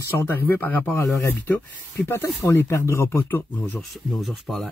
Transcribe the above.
Sont arrivés par rapport à leur habitat. Puis peut-être qu'on les perdra pas toutes, nos ours polaires.